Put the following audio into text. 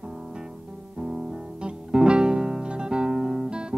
(no speech)